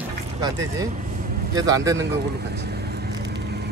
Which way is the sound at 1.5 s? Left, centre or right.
Centre.